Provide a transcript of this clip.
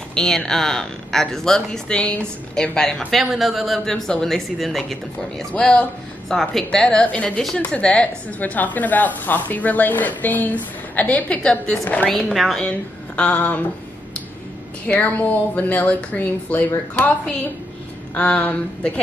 And I just love these things. Everybody in my family knows I love them, so when they see them, they get them for me as well. So I picked that up. In addition to that, since we're talking about coffee related things, I did pick up this Green Mountain caramel vanilla cream flavored coffee. The